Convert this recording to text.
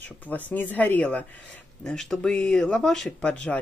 Чтобы у вас не сгорело, чтобы лавашик поджарить.